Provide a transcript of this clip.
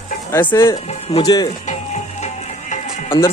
ऐसे मुझे अंदर।